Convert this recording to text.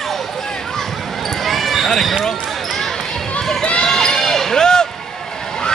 Got it, girl. Get up.